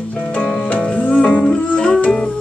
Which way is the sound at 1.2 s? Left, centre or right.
Left.